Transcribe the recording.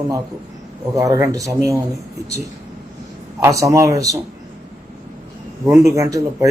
నాకు ఒక అరగంట సమయం అని ఇచ్చి ఆ సమావేశం 2 గంటల.